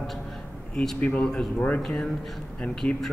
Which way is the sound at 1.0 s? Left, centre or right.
Centre.